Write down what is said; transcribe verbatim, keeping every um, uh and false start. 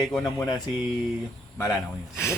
Ko na muna si... Bahala na ko yun. Siguro.